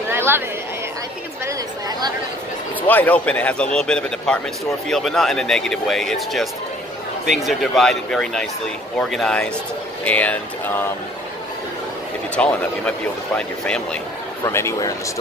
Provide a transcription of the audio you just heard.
I love it. I think it's better this way. I love it. It's wide open. It has a little bit of a department store feel, but not in a negative way. It's just things are divided very nicely, organized, and if you're tall enough, you might be able to find your family from anywhere in the store.